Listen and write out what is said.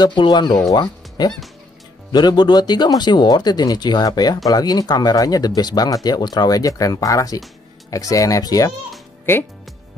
30-an doang ya. 2023 masih worth it ini cuy HP ya. Apalagi ini kameranya the best banget ya, ultra wide-nya keren parah sih. XNFC ya. Oke.